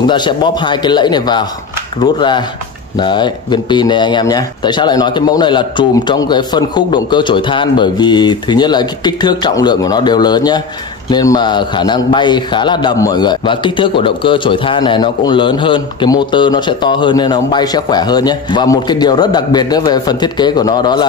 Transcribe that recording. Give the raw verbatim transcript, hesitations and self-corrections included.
Chúng ta sẽ bóp hai cái lẫy này vào, rút ra. Đấy, viên pin này anh em nhé. Tại sao lại nói cái mẫu này là trùm trong cái phân khúc động cơ chổi than? Bởi vì thứ nhất là cái kích thước trọng lượng của nó đều lớn nhé, nên mà khả năng bay khá là đầm mọi người. Và kích thước của động cơ chổi than này nó cũng lớn hơn, cái motor nó sẽ to hơn nên nó bay sẽ khỏe hơn nhé. Và một cái điều rất đặc biệt nữa về phần thiết kế của nó đó là